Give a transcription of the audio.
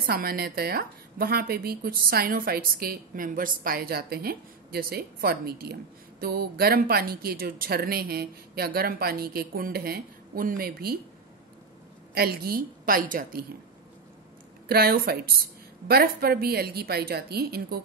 सामान्यतया वहां पे भी कुछ साइनोफाइट्स के मेंबर्स पाए जाते हैं, जैसे फॉर्मिडियम। तो गर्म पानी के जो झरने हैं या गर्म पानी के कुंड हैं उनमें भी एल्गी पाई जाती हैं। क्रायोफाइट्स, बर्फ पर भी एल्गी पाई जाती हैं, इनको